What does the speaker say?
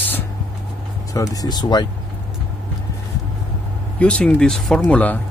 So this is white. Using this formula,